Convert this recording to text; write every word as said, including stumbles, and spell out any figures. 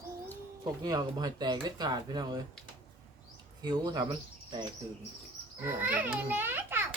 พวกเหี่ยวก็บ่ให้แตกเด็ดขาดพี่น้องเอ้ย คิ้วถ้ามันแตกถึง เนี่ยถึงมัน แม่เจ้า